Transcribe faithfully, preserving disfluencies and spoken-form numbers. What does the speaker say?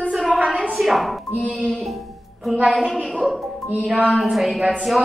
스스로 하는 실험, 이 공간이 생기고 이런 저희가 지원.